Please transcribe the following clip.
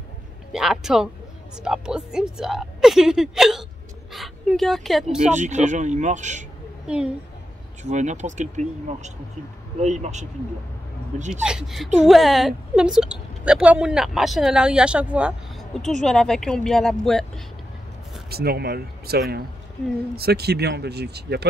Mais attends, c'est pas possible ça. M gen ankèt, m En Belgique, les gens ils marchent. Tu vois n'importe quel pays, ils marchent tranquille. Là, ils marchent avec une bière. En Belgique, c'est toujours Ouais, menm si depi wè moun nan ap mache nan lari a chak fwa, ou toujou wè l avèk yon byè l ap bwè. C'est normal, c'est rien. Ça qui est bien en Belgique, il n'y a pas.